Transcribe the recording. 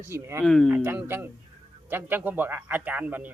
ซี่แหม จังผมบอกอาจารย์บัดนี้